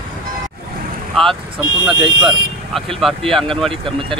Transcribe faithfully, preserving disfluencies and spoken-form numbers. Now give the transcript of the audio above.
आज संपूर्ण देशभर अखिल भारतीय अंगणवाडी कर्मचारी.